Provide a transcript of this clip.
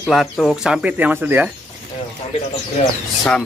Pelatuk sampit ya Mas Dodi ya? Sampit atau beras.